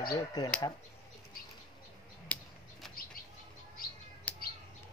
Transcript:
เยอะเกินครับ